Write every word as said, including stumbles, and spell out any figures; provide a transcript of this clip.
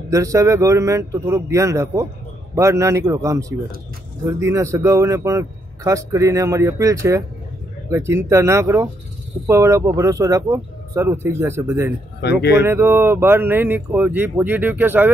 દર્શાવે ગવર્મેન્ટ તો થોડુંક ધ્યાન રાખો, બહાર ના નીકળો કામ સિવાય. દર્દીના સગાઓને પણ ખાસ કરીને અમારી અપીલ છે કે ચિંતા ના કરો, ઉપરવાળા પર ભરોસો રાખો, સારું થઈ જશે બધાને. લોકોને તો બહાર નહીં નીકળો, જે પોઝિટિવ કેસ આવે.